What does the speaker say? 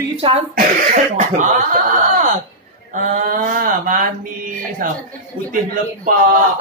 You cantik. Ah, manis, putih melepak.